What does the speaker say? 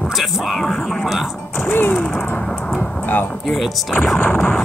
Death flower. Ow. Your head's stuck.